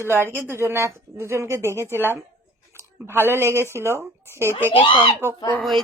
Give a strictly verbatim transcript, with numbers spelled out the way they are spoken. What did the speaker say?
আর কি, দুজনে দুজনকে দেখেছিলাম, ভালো লেগেছিল, সেই থেকে সম্পর্ক হয়ে।